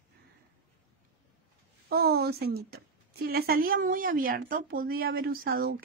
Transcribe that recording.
Oh, ceñito. Si le salía muy abierto, podría haber usado